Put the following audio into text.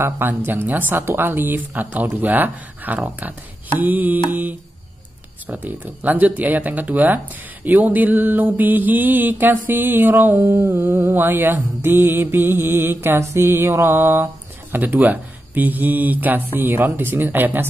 Panjangnya satu alif atau dua harokat. Hi. Seperti itu. Lanjut di ayat yang kedua, yudillu bihi katsiran wa yahdi bihi katsira. Ada dua. Bihi katsiran di sini ayatnya.